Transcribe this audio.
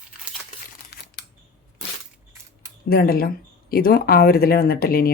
ഇത് കണ്ടല്ലോ, ഇതും ആ ഒരു ഇതിൽ വന്നിട്ടില്ല. ഇനി.